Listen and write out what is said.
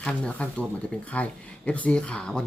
คันเนื้อคันตัวเหมือนจะเป็นไข้ FC ขาวัน